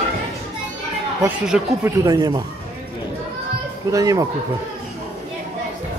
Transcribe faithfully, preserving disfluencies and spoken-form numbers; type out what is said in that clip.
Patrz tu, że kupy tutaj nie ma. Tutaj nie ma kupy.